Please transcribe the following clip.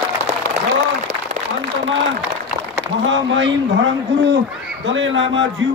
र अन्तमा महामहिम धरम गुरु दलाई लामाज्यू।